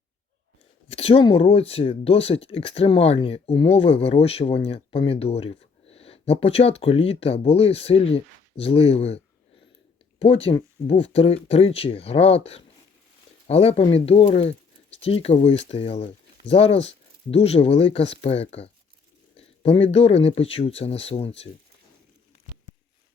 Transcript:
В цьому році досить екстремальні умови вирощування помідорів. На початку літа були сильні зливи, потім був тричі град, але помідори стійко вистояли. Зараз дуже велика спека. Помідори не печуться на сонці.